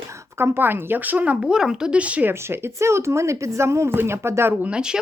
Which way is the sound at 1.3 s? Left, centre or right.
Centre.